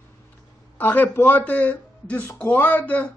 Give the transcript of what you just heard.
A repórter discorda.